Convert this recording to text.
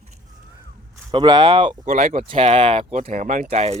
ชมแล้วกดไลค์กดแชร์กดแห่กำลังใจ